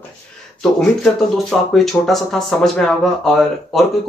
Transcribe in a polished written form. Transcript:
तो उम्मीद करता हूं दोस्तों आपको ये छोटा सा था समझ में आएगा, और कोई।